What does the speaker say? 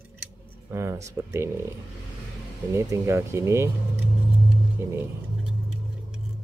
Nah, seperti ini. Ini tinggal gini, gini.